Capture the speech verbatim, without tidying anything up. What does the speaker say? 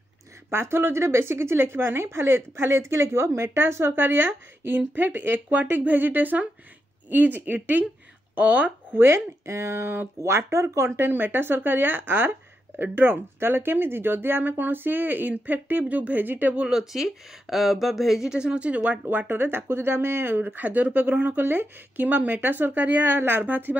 ପାଥୋଲୋଜିରେ ବେଶୀ କିଛି ଲେଖିବା ନାହିଁ, ଖାଲି ଖାଲି ଏତିକି ଲେଖିବ, metacercaria infect aquatic vegetation is eating or when water contain metacercaria are drunk. ତାହେଲେ କେମିତି? ଯଦି ଆମେ କୌଣସି ଇନଫେକ୍ଟିଭ ଯେଉଁ ଭେଜିଟେବୁଲ୍ ଅଛି ବା ଭେଜିଟେସନ୍ ଅଛି ୱାଟରରେ, ତାକୁ ଯଦି ଆମେ ଖାଦ୍ୟ ରୂପେ ଗ୍ରହଣ କଲେ କିମ୍ବା ମେଟାସରକାରିଆ ଲାର୍ଭା ଥିବା।